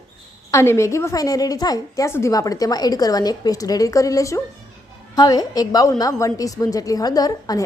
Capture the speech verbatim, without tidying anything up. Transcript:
અને Maggi બફાઈને ready થાય ત્યાં સુધીમાં આપણે તેમાં એડ કરવાની એક પેસ્ટ રેડી કરી લઈશું. હવે એક બાઉલમાં વન ટીસ્પૂન જેટલી હળદર અને